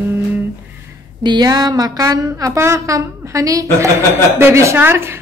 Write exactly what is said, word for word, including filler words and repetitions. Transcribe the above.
Dia makan apa, Honey? Baby shark.